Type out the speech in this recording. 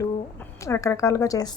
రకరకాలుగా చేస్తారు.